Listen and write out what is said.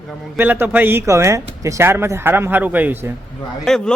પેલા તો ભાઈ ઈ કહે કે શારમાંથી હારામાં હારું કયું છે? જો આવી. એ.